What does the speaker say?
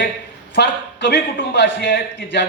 फार कमी कुटुंब अशी आहेत की ज्या.